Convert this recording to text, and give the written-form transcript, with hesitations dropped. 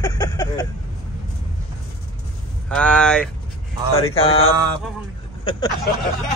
Hi สวัสดีครับ